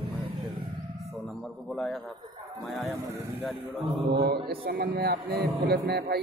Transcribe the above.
मैं फिर 100 नंबर को बुलाया था, मैं आया, मुझे भी गाली गलौज। तो इस संबंध में आपने पुलिस में FIR।